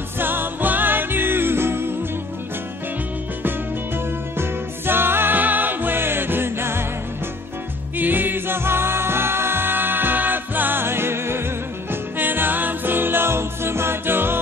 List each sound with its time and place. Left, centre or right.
0.2 s music: right
3.4 s music: right
8.0 s music: right